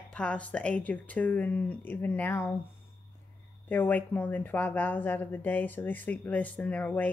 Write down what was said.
Past the age of 2, and even now, they're awake more than 12 hours out of the day, so they sleep less than they're awake.